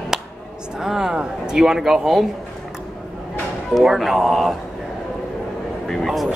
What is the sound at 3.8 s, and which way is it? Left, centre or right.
Speech, centre.